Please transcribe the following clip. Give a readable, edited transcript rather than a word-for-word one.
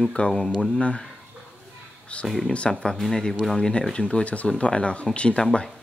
Nhu cầu mà muốn sở hữu những sản phẩm như này thì vui lòng liên hệ với chúng tôi cho số điện thoại là 0987.